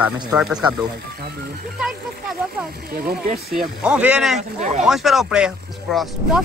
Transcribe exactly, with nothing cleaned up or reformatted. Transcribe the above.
Uma história de pescador. Que história de pescador, Chegou um percebo. Vamos ver, né? Vamos esperar o pré, os próximos.